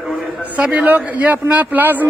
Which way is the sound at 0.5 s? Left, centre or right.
Centre.